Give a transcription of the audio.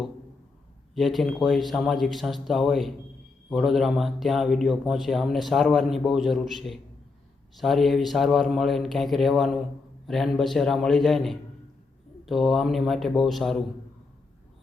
જેથી કોઈ સામાજિક સંસ્થા હોય વડોદરામાં, ત્યાં વિડીયો પહોંચે. અમને સારવારની બહુ જરૂર છે. સારી એવી સારવાર મળે ને ક્યાંક રહેવાનું રેન બસેરા મળી જાય ને તો આમની માટે બહુ સારું.